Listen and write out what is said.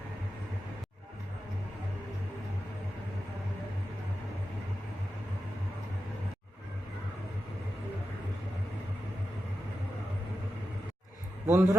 বন্ধুরা।